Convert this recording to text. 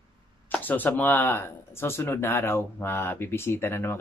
So sa mga susunod na araw, mabibisita na naman.